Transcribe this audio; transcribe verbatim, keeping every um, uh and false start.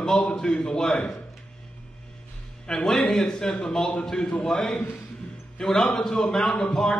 Multitudes away. And when he had sent the multitudes away, he went up into a mountain apart.